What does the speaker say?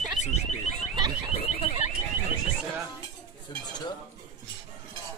Zu spät. Regisseur. Filmst du?